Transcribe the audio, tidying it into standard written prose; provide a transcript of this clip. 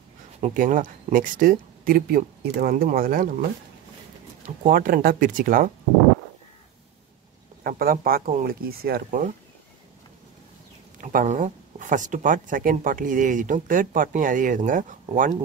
ஓகேங்களா? நெக்ஸ்ட்டு திருப்பியும் இதை வந்து முதல்ல நம்ம குவாட்ரண்ட்டாக பிரிச்சுக்கலாம். அப்போ தான் பார்க்க உங்களுக்கு ஈஸியாக இருக்கும். பாருங்கள், first part, second பார்ட்லேயும் இதே எழுதிட்டோம். தேர்ட் பார்ட்லேயும் அதே எழுதுங்க. 1.